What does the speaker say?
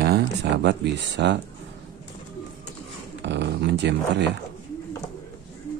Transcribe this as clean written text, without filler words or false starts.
Sahabat bisa menjemper ya.